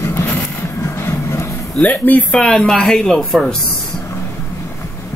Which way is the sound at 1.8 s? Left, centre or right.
Left.